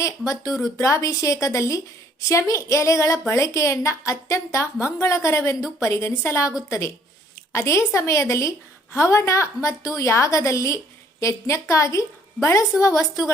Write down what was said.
ಮತ್ತು ರುದ್ರಾಭಿಷೇಕದಲ್ಲಿ ಶಮಿ ಎಲೆಗಳ ಬಳಕೆಯನ್ನು ಅತ್ಯಂತ ಮಂಗಳಕರವೆಂದು ಪರಿಗಣಿಸಲಾಗುತ್ತದೆ. ಅದೇ ಸಮಯದಲ್ಲಿ ಹವನ ಮತ್ತು ಯಾಗದಲ್ಲಿ ಯಜ್ಞಕ್ಕಾಗಿ ಬಳಸುವ ವಸ್ತುಗಳ.